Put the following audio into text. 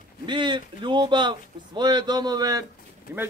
Mir, ljubav u svoje domove i među